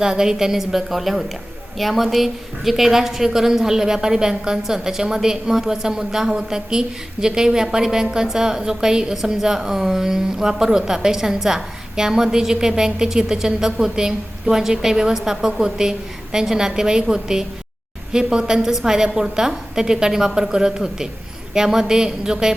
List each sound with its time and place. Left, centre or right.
0.0 s a woman's voice: centre